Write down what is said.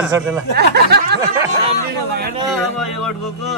नाम लिनु भएन अब एवार्ड गएको।